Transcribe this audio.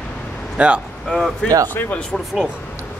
Ja. Vind je Stefan is voor de vlog.